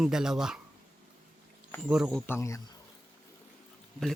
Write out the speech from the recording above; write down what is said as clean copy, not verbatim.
Dalawa. Guro kupang yan. Balik.